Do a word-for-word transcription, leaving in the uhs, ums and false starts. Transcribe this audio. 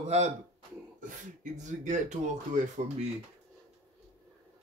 Ham. He doesn't get to walk away from me.